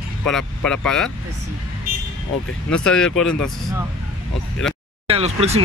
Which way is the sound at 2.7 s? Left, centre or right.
Centre.